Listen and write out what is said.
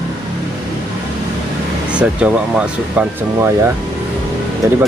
Saya coba masukkan semua ya. Jadi.